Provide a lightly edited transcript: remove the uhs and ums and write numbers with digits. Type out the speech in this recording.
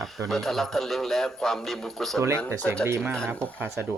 ครับตัวนี้ เมื่อท่านรักท่านเลี้ยงแล้วความดีบุญกุศล ตัวเล็กแต่เสียงดีมากนะพกพาสะดวก